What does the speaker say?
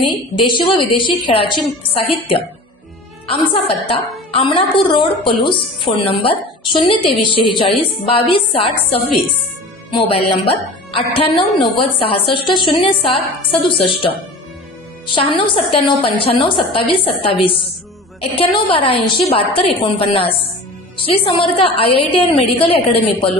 देशी व विदेशी खेळाची साहित्य. आमचा पत्ता: Amanapur road, Palus. Phone number 02346226026. Mobile number 9890660767, 9697952727, 9112807249. Shri Samarth IIT and medical academy, Palus.